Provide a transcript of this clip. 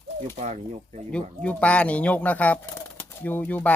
อยู่ป่านี่ยกแต่ อยู่ป่านี่ยกนะครับ อยู่บ้าน